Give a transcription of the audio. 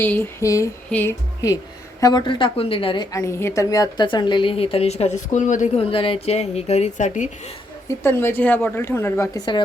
ही ही ही ही ह्या बॉटल टाकून देणार आहे. आणि हे तर मी आत्ताच आणलेली, ही तनिष्काच्या स्कूलमध्ये घेऊन जाण्याची आहे, ही घरीसाठी, ही तन्मयची. ह्या बॉटल ठेवणार, बाकी सगळ्या.